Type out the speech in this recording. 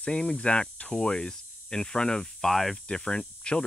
Same exact toys in front of 5 different children.